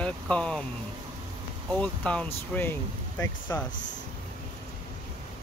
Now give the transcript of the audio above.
Welcome, Old Town Spring, Texas.